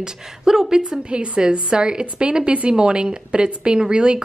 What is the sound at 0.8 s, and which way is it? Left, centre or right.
Speech, right.